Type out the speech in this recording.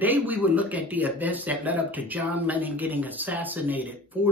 Today we will look at the events that led up to John Lennon getting assassinated.